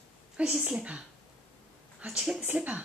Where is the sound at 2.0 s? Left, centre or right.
Right.